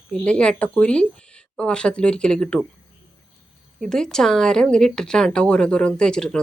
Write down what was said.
പിന്നെ ഏട്ടക്കൂരി വർഷത്തിലൊരിക്കൽ കിട്ടും. ഇത് ചാരം ഇങ്ങനെ ഇട്ടിട്ടാണ് കേട്ടോ ഓരോന്നോരോന്ന് തേച്ചെടുക്കുന്നത്.